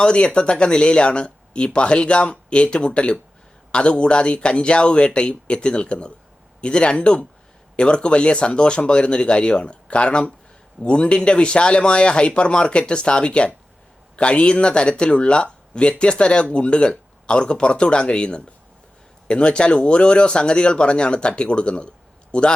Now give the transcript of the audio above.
എത്തത്തക്ക നിലയിലാണ് ഈ പഹൽഗാം ഏറ്റുമുട്ടലും അതുകൂടാതെ ഈ കഞ്ചാവ് വേട്ടയും എത്തി നിൽക്കുന്നത്. ഇത് രണ്ടും ഇവർക്ക് വലിയ സന്തോഷം പകരുന്നൊരു കാര്യമാണ്. കാരണം ഗുണ്ടിന്റെ വിശാലമായ ഹൈപ്പർ മാർക്കറ്റ് സ്ഥാപിക്കാൻ കഴിയുന്ന തരത്തിലുള്ള വ്യത്യസ്ത ഗുണ്ടുകൾ അവർക്ക് പുറത്തുവിടാൻ കഴിയുന്നുണ്ട്. എന്ന് വെച്ചാൽ ഓരോരോ സംഗതികൾ പറഞ്ഞാണ് തട്ടിക്കൊടുക്കുന്നത്.